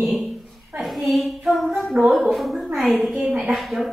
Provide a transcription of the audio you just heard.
Vậy thì phân thức đối của phân thức này thì các em hãy đặt dấu.